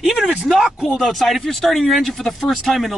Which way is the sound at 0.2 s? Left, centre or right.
Right.